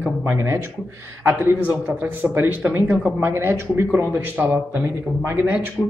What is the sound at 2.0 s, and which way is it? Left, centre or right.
A woman's voice, right.